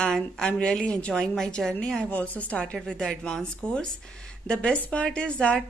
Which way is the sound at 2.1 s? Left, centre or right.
Left.